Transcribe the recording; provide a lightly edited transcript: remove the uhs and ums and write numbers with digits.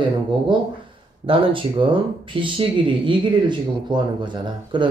되는 거고, 나는 지금 BC 길이, 이 길이를 지금 구하는 거잖아. 그럼.